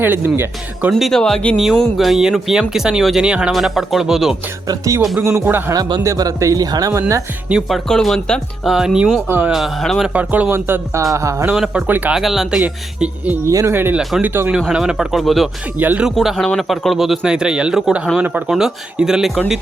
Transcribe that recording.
ಹೇಳಿದ್ದು ನಿಮಗೆ. ಖಂಡಿತವಾಗಿ ನೀವು ಏನು PM Kisan ಯೋಜನೆಯ ಹಣವನ್ನು ಪಡ್ಕೊಳ್ಬೋದು. ಪ್ರತಿಯೊಬ್ಬರಿಗೂ ಕೂಡ ಹಣ ಬಂದೇ ಬರುತ್ತೆ. ಇಲ್ಲಿ ಹಣವನ್ನು ನೀವು ಪಡ್ಕೊಳ್ಳುವಂಥ, ನೀವು ಹಣವನ್ನು ಪಡ್ಕೊಳ್ಳುವಂಥ, ಹಣವನ್ನು ಪಡ್ಕೊಳ್ಳಿಕ್ಕೆ ಆಗಲ್ಲ ಅಂತ ಏನು ಹೇಳಿಲ್ಲ. ಖಂಡಿತವಾಗ್ಲೂ ನೀವು ಹಣವನ್ನು ಪಡ್ಕೊಳ್ಬೋದು. ಎಲ್ಲರೂ ಕೂಡ ಹಣವನ್ನು ಪಡ್ಕೊಳ್ಬೋದು ಸ್ನೇಹಿತರೆ. ಎಲ್ಲರೂ ಕೂಡ ಹಣವನ್ನು ಪಡ್ಕೊಂಡು ಇದರಲ್ಲಿ ಖಂಡಿತ.